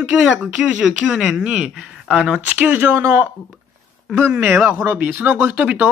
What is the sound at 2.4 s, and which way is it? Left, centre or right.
Speech, right.